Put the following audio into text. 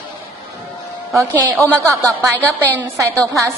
โอเค องค์ประกอบต่อไปก็เป็นไซโตพลาส